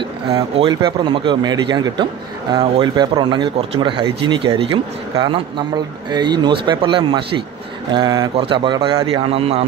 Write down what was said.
Oil paper നമുക്ക് മേടിക്കാൻ കിട്ടും. ഓയിൽ പേപ്പർ ഉണ്ടെങ്കിൽ കുറച്ചും കൂടെ ഹൈജീനിക് ആയിരിക്കും. കാരണം നമ്മൾ ഈ ന്യൂസ് പേപ്പറിലെ മഷി കുറച്ച് അപകടകാരിയാണെന്നാണ്.